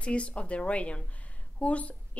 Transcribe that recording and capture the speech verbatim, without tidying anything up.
Of the region, whose.